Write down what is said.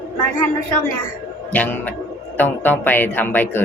มาท่านผู้ชมเนี่ย ยังต้องไปทำใบเกิด